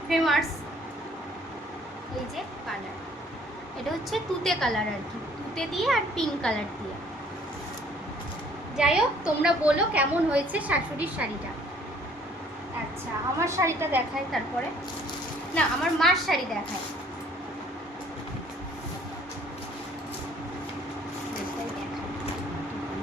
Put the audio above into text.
Famous. এই যে colour, এটা হচ্ছে তুতে কালার আর কি, তুতে দিয়ে আর পিঙ্ক কালার দিয়ে। যাই হোক, তোমরা বলো কেমন হয়েছে শাশুড়ির শাড়িটা। আচ্ছা, আমার শাড়িটা দেখাই তারপরে, না আমার মার শাড়ি দেখাই। এটাই দেখাই।